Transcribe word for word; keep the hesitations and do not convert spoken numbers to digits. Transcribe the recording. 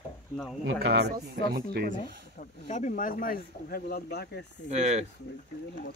Não, não, não cabe. É muito peso. Né? Cabe mais, mas o regular do barco é seis É. pessoas. Eu não boto.